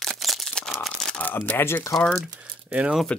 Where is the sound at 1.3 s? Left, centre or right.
Left.